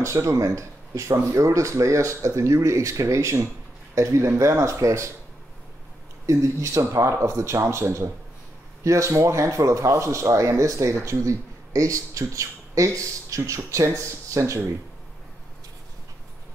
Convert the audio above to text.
Settlement is from the oldest layers at the newly excavation at Wilhelm Werners Platz in the eastern part of the town center. Here a small handful of houses are AMS dated to the 8th to 10th century.